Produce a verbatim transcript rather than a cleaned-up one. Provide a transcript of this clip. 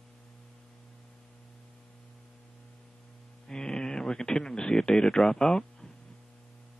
And we're continuing to see a data dropout.